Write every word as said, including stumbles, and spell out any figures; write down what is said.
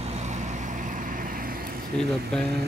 See the bank.